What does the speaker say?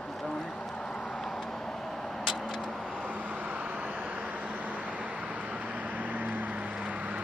Tony.